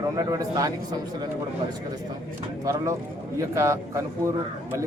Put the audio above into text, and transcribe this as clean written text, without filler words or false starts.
ఉన్నటువంటి స్థానిక సమస్యలన్నీ కూడా పరిష్కరిస్తాం. త్వరలో ఈ యొక్క కనుపూరు మళ్ళీ.